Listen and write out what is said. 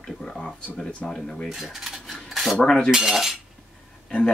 To go to off so that it's not in the way here. So we're going to do that, and then.